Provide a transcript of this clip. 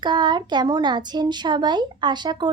নমস্কার, কেমন আছেন সবাই? আশা।